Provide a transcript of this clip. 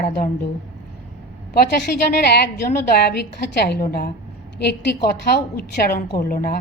কারাদণ্ড। 85 জনের একজনও দয়াভিক্ষা চাইল না, একটি কথাও উচ্চারণ করল না।